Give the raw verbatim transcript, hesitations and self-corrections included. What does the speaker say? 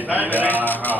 啦。